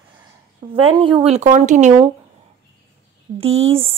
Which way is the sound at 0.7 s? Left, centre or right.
Right.